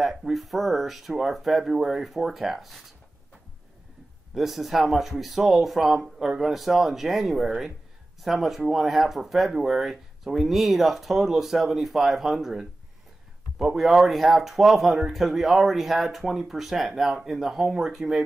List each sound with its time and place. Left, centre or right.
0.0 s speech: centre
4.3 s speech: centre